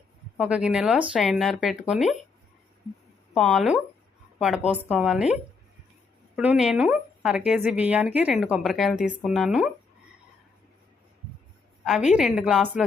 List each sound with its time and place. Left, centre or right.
0.3 s a woman's voice: centre
3.3 s a woman's voice: centre
11.9 s a woman's voice: centre